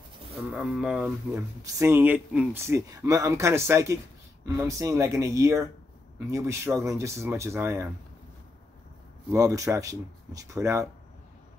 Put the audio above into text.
I'm seeing it. I'm kind of psychic. I'm seeing like in a year, you'll be struggling just as much as I am. Law of attraction, what you put out,